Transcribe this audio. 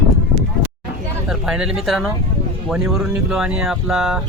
तर फायनली मित्रांनो, वणीवरून निघलो आणि आपला.